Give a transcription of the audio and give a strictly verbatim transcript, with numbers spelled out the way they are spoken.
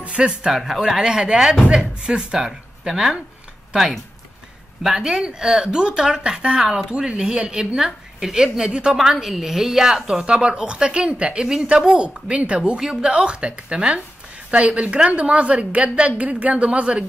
Sister، هقول عليها dad's sister، تمام. طيب بعدين daughter تحتها على طول اللي هي الابنه. الابنه دي طبعا اللي هي تعتبر أختك انت، ابنت أبوك، بنت أبوك يبقى أختك، تمام. طيب ال grandmother الجدة، ال great grandmother.